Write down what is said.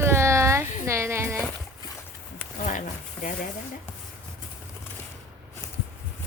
ไหนไหนไหน เอาใหม่ เอาใหม่ เดี๋ยว เดี๋ยว เดี๋ยว เดี๋ยว